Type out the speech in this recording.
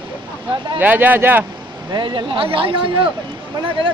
जा जा जा। मना करे।